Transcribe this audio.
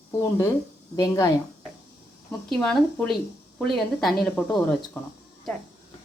பூண்டு, வெங்காயம், முக்கியமானது புளி. புளி வந்து தண்ணியில் போட்டு ஊற வச்சுக்கணும்.